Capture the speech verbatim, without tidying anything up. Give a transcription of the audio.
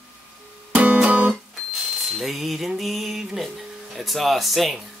It's late in the evening. Let's uh sing.